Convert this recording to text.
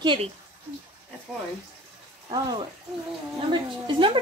Kitty. That's one. I don't know what. Is number